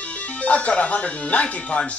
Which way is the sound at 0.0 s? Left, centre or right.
Left.